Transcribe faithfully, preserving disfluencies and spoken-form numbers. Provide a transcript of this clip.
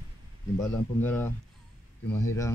Timbalan Pengarah Kemahiran.